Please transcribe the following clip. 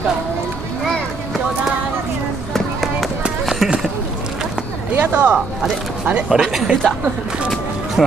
ありがとう。あれあれあれ出た。